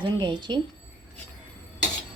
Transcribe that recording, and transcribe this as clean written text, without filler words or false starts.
भाजून घ्यायची.